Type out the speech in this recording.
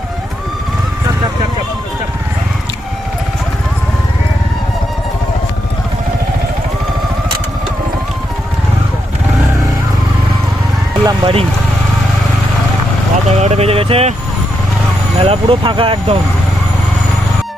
চাপ চাপ চাপ চাপ চাপ। বললাম বাড়ি, রাত 11টা বেজে গেছে, মেলা পুরো ফাঁকা একদম।